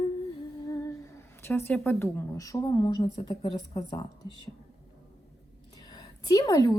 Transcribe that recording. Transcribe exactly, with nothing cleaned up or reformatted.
Зараз я подумаю, що вам можна це таке розказати ще. Ці малюнки.